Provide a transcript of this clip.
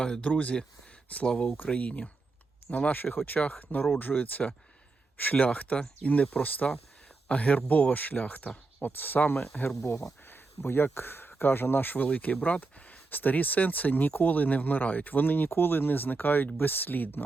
Друзі, слава Україні! На наших очах народжується шляхта, і не проста, а гербова шляхта. От саме гербова. Бо, як каже наш великий брат, старі сенси ніколи не вмирають, вони ніколи не зникають безслідно.